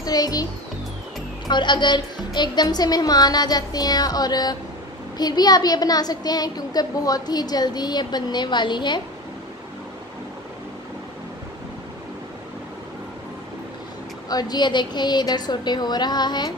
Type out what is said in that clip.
उतरेगी। और अगर एकदम से मेहमान आ जाते हैं और फिर भी आप ये बना सकते हैं क्योंकि बहुत ही जल्दी ये बनने वाली है। और जी ये देखें, ये इधर सोटे हो रहा है।